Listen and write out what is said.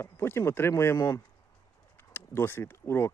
Потім отримуємо досвід, урок.